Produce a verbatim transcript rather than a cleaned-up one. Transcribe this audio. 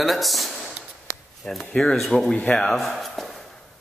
Minutes, and here is what we have.